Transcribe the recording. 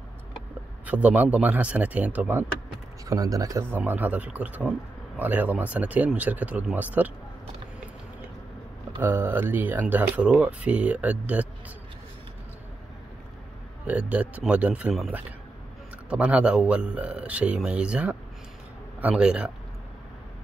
في الضمان، ضمانها سنتين طبعا، يكون عندنا كذا ضمان هذا في الكرتون، وعليها ضمان سنتين من شركة رود ماستر، اللي عندها فروع في عدة مدن في المملكة. طبعا هذا أول شيء يميزها عن غيرها.